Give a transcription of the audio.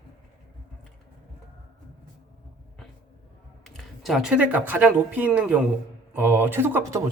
자, 최대값 가장 높이 있는 경우 최소값부터 보죠.